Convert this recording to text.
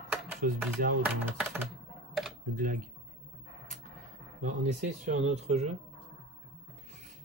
Chose bizarre ou de ralentissement ou de lag. Bon, on essaie sur un autre jeu.